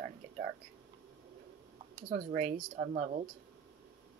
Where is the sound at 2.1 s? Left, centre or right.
Right.